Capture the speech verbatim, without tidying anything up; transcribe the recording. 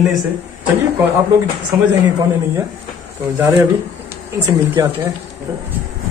से। चलिए आप लोग समझ जाएंगे कौन है नहीं है। तो जा रहे हैं अभी उनसे मिल के आते हैं।